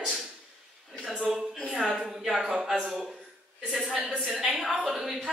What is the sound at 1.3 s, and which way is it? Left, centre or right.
A woman's voice, centre.